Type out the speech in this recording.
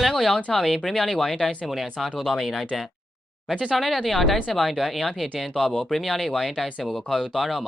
လန်ကိုရောင်းချပြီး ပရီးမီးယားလိဝိုင်းတိုက်စစ်မှူးနဲ့အစားထိုးသွားမယ့် United။ Manchester United အသင်းဟာတိုက်စစ်ပိုင်းအတွက်အင်အားဖြည့်တင်းသွားဖို့ Premier League ဝိုင်းတိုက်စစ်မှူးကိုခေါ်ယူသွားတော့